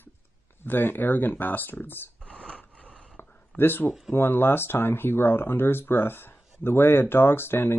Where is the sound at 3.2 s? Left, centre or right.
Left.